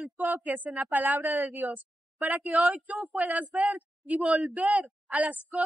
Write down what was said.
Enfoques en la palabra de Dios, para que hoy tú puedas ver y volver a las cosas.